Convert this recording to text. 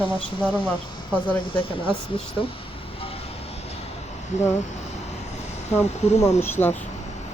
Çamaşırlarım var. Pazara giderken asmıştım. Da tam kurumamışlar.